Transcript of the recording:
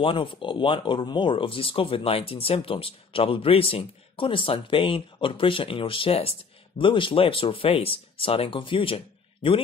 One or more of these COVID-19 symptoms: trouble breathing, constant pain or pressure in your chest, bluish lips or face, sudden confusion. You